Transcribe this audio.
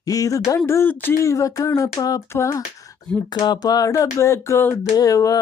ಇದು ಗಂಡು ಜೀವ ಕಣ ಪಾಪ, ಕಾಪಾಡಬೇಕು ದೇವ.